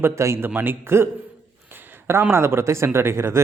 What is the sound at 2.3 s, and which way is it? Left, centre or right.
A man's voice, right.